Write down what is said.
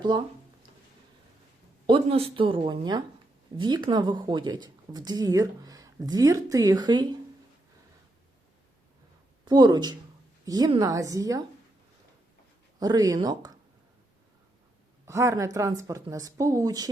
Одностороння, вікна виходять в двір, двір тихий, поруч гімназія, ринок, гарне транспортне сполучення.